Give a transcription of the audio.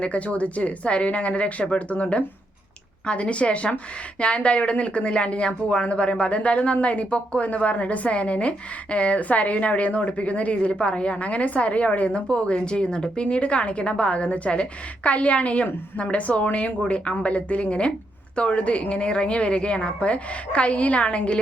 ഒക്കെ ചോദിച്ച് സരുവിനെ അങ്ങനെ രക്ഷപ്പെടുത്തുന്നുണ്ട്. അതിനുശേഷം ഞാൻ എന്തായാലും ഇവിടെ നിൽക്കുന്നില്ല ആൻറ്റി, ഞാൻ പോവാണെന്ന് പറയുമ്പോൾ അതെന്തായാലും നന്നായി, നീ പൊക്കോ എന്ന് പറഞ്ഞിട്ട് സേനന് സരയുവിനെ അവിടെ നിന്ന് ഓടിപ്പിക്കുന്ന രീതിയിൽ പറയുകയാണ്. അങ്ങനെ സരയു അവിടെ നിന്ന് പോവുകയും ചെയ്യുന്നുണ്ട്. പിന്നീട് കാണിക്കുന്ന ഭാഗം എന്ന് വെച്ചാൽ കല്യാണിയും നമ്മുടെ സോണിയും കൂടി അമ്പലത്തിൽ ഇങ്ങനെ തൊഴുത് ഇങ്ങനെ ഇറങ്ങി വരികയാണ്. അപ്പോൾ കയ്യിലാണെങ്കിൽ